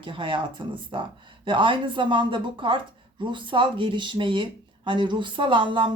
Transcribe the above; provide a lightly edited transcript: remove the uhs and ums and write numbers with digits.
Hayatınızda. Ve aynı zamanda bu kart ruhsal gelişmeyi, hani ruhsal anlamda.